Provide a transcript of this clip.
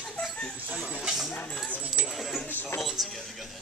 Hold it together, go ahead.